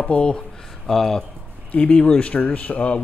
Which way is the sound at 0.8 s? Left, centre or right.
Centre.